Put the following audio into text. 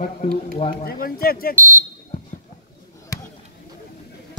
2-1. Check, check.